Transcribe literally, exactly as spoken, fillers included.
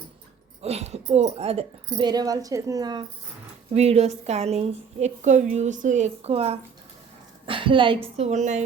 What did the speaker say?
ఓ అదే వేరే వాళ్ళు చేసిన వీడియోస్ కానీ ఎక్కువ వ్యూస్, ఎక్కువ లైక్స్ ఉన్నాయి.